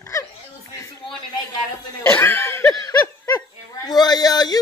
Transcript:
It was this morning they got up and they were Royale, you.